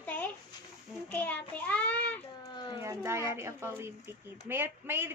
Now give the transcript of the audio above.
Ate? Yung kay ate. Ah! Ayan, Diary of a Wimpy Kid. May